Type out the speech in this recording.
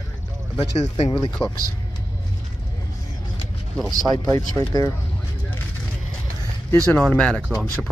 I bet you the thing really cooks. Little side pipes right there. It is an automatic though. I'm surprised.